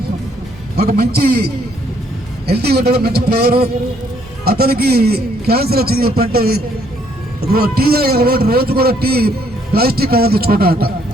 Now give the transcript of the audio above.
ఒక మంచి హెల్తీగా ఉంటాడు, మంచి ప్లేయరు. అతనికి క్యాన్సర్ వచ్చింది చెప్పంటే టీ తాగే అలవాటు, రోజు కూడా tea plastic cover తెచ్చుకుంటాడట.